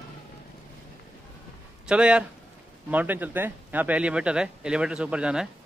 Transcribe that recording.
चलो यार माउंटेन चलते हैं। यहाँ पे एलिवेटर है, एलिवेटर से ऊपर जाना है।